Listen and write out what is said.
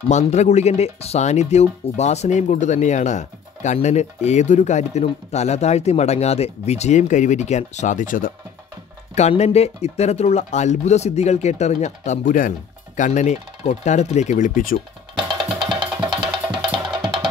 മന്ത്രഗുളികന്റെ സാന്നിധ്യവും ഉപാസനയും കൊണ്ടുതന്നെയാണ് കണ്ണന് ഏതൊരു കാര്യത്തിനും തലതാഴ്ത്തി മടങ്ങാതെ വിജയം കൈവരിക്കാൻ സാധിച്ചത്. കണ്ണന്റെ ഇത്തരത്തിലുള്ള അത്ഭുത സിദ്ധികൾ കേട്ടറിഞ്ഞ തമ്പുരാൻ കണ്ണനെ കൊട്ടാരത്തിലേക്ക് വിളിപ്പിച്ചു.